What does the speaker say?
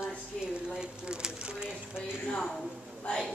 Thanksgiving, let your request be known. Make